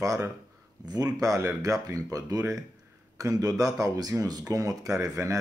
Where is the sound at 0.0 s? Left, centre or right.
Right.